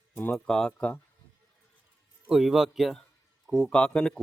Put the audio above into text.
നമ്മളെ കാക്ക ഒഴിവാക്കിയ കാക്കന്റെ.